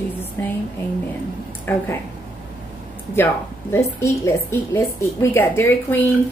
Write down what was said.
Jesus' name, amen. Okay. Y'all, let's eat, let's eat, let's eat. We got Dairy Queen.